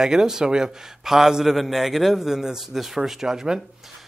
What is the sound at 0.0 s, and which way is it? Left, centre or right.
A man's voice, centre.